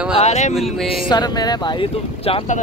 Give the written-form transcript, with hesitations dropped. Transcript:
अरे स्कूल में। सर मेरे भाई तू जानता।